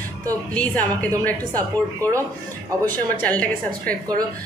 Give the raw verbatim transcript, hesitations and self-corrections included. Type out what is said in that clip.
তো প্লিজ আমাকে তোমরা একটু সাপোর্ট করো, অবশ্যই আমার চ্যানেলটাকে সাবস্ক্রাইব করো।